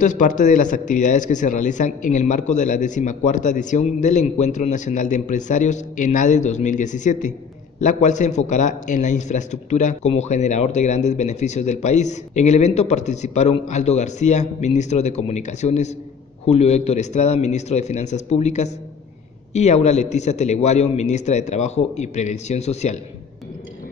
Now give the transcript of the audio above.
Esto es parte de las actividades que se realizan en el marco de la 14ª edición del Encuentro Nacional de Empresarios ENADE 2017, la cual se enfocará en la infraestructura como generador de grandes beneficios del país. En el evento participaron Aldo García, ministro de Comunicaciones, Julio Héctor Estrada, ministro de Finanzas Públicas, y Aura Leticia Teleguario, ministra de Trabajo y Prevención Social.